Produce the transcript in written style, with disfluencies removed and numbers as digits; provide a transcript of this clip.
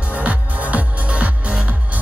(no speech)